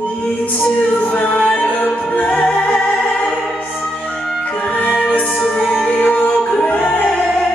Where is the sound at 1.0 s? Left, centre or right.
Left.